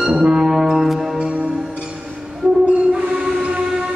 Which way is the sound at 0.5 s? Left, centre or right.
Centre.